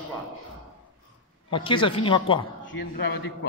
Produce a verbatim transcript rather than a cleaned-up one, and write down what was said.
La chiesa finiva qua. Si entrava di qua.